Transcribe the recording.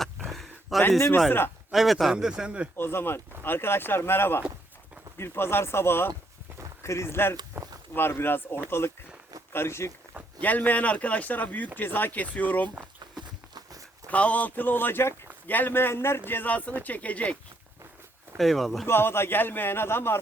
Bende mi Hadi İsmail. sıra? Evet abi. Sende sende. O zaman arkadaşlar merhaba. Bir pazar sabahı krizler var biraz, ortalık karışık. Gelmeyen arkadaşlara büyük ceza kesiyorum. Kahvaltılı olacak. Gelmeyenler cezasını çekecek. Eyvallah. Bu havada gelmeyen adam artık.